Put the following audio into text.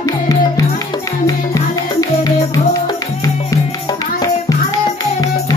मेरे चमन में लाल मेरे भोले, सारे पारे मेरे।